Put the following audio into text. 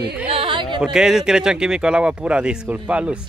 ¿Por qué dices que le echan químico al agua pura? Disculpa, Luz.